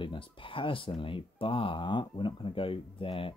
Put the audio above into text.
Personally, but we're not going to go there.